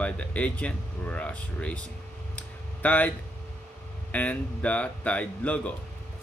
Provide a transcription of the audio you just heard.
By the agent Rush Racing. Tide and the Tide logo.